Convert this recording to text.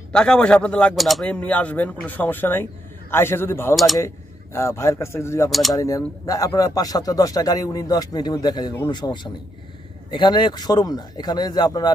টাকা পয়সা আপনাদের লাগবে না, আপনি এমনি আসবেন, কোনো সমস্যা নাই। আইসা যদি ভালো লাগে ভাইয়ের কাছ থেকে যদি আপনারা গাড়ি নেন, না আপনারা 5, 7টা 10টা গাড়ি উনি 10 মিনিটের মধ্যে দেখা যাবে, কোনো সমস্যা নেই। এখানে শোরুম না, এখানে যে আপনারা।